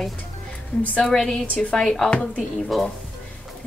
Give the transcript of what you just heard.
I'm so ready to fight all of the evil.